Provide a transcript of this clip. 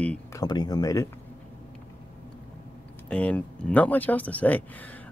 The company who made it. And not much else to say.